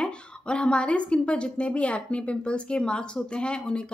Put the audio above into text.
और हमारे स्किन पर जितने भी एक्ने पिंपल्स के मार्क्स होते हैं उन्हें।